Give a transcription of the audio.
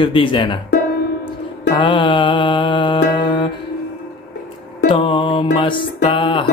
दी जैना। तो मस्ता।